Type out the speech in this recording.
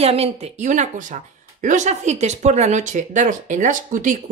Y una cosa, los aceites por la noche, daros en las cutículas.